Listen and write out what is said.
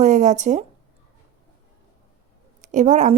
হয়ে গেছে। এবার আমি